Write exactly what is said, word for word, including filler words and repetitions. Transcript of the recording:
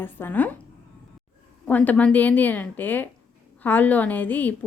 చేస్తాను. కొంతమంది ఏంది అని అంటే హాల్లో అనేది.